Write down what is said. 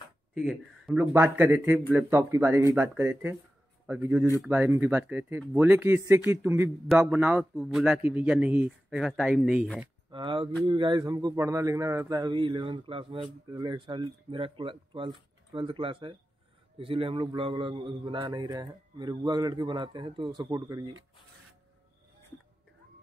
ठीक है। हम लोग बात कर रहे थे लैपटॉप के बारे में भी बात कर रहे थे और वीडियो वीडियो के बारे में भी बात कर रहे थे। बोले कि इससे कि तुम भी ब्लॉग बनाओ, तो बोला कि भैया नहीं, मेरे पास टाइम नहीं है। हाँ क्योंकि गाइस हमको पढ़ना लिखना रहता है, अभी 11th class में, अगले साल मेरा 12th class है, तो इसीलिए हम लोग ब्लॉग व्लॉग अभी बना नहीं रहे हैं। मेरे बुआ के लड़के बनाते हैं, तो सपोर्ट करिए।